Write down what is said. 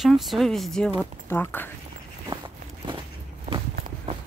Все везде вот так.